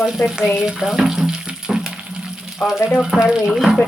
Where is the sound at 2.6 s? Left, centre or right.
Centre.